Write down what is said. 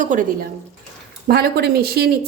করে দিলাম। ভালো করে মিশিয়ে নিচ্ছি।